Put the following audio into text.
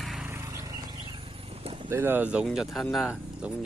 Đây là giống Nhật Hana, giống.